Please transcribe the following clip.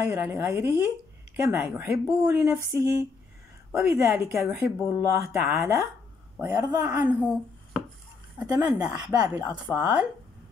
لغيره كما يحبه لنفسه، وبذلك يحبه الله تعالى ويرضى عنه. أتمنى أحباب الأطفال.